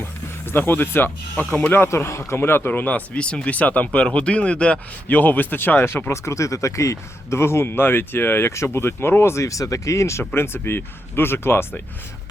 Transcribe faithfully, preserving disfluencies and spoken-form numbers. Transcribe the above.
Знаходиться акумулятор. Акумулятор у нас вісімдесят ампер годин йде. Його вистачає, щоб розкрутити такий двигун, навіть е, якщо будуть морози і все таке інше. В принципі, дуже класний.